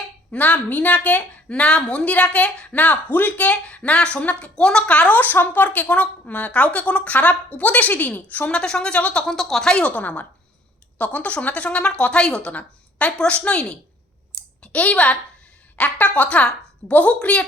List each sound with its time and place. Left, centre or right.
0.3 s a woman's voice: left
8.5 s a woman's voice: centre
9.2 s a woman's voice: centre
14.3 s a sound: centre
15.7 s a woman's voice: left